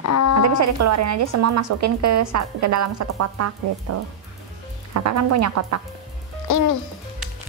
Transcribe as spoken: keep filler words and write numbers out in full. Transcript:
Nanti bisa dikeluarin aja semua, masukin ke ke dalam satu kotak gitu. Kakak kan punya kotak. Ini.